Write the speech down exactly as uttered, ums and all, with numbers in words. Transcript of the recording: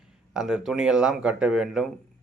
அந்த துணியெல்லாம் கட்ட வேண்டும்.